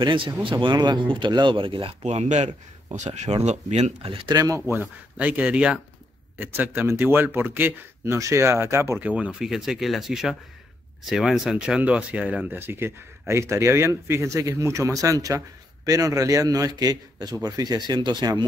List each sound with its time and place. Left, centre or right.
0.0 s speech: right
0.7 s speech: right
3.3 s speech: right
4.3 s speech: right
4.6 s speech: right
5.1 s speech: centre; by 8.9 s right
9.0 s speech: centre
9.5 s speech: centre; by 18.4 s right